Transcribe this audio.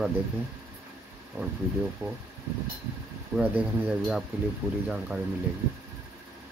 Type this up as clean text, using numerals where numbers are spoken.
देखें और वीडियो को पूरा देखेंगे जब भी आपके लिए पूरी जानकारी मिलेगी।